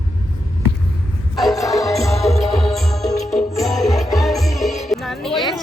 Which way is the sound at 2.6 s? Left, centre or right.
Centre.